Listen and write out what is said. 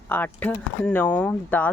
8, 9, 10।